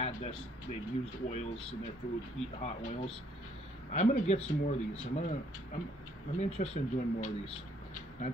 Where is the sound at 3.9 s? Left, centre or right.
Left.